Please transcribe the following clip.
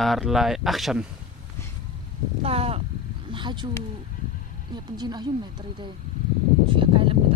Ar, lai, action. Ta ha ju ïa pynjin ha yung me tri de. Shu ïa kai lem ne.